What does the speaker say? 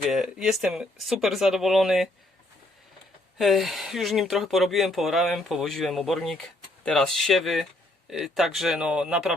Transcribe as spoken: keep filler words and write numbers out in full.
Jestem super zadowolony. Już nim trochę porobiłem, poorałem, powoziłem obornik, teraz siewy. Także no naprawdę.